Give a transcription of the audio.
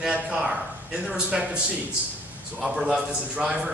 That car in their respective seats. So upper left is the driver.